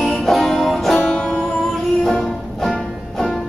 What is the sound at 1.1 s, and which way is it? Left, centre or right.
Music, centre.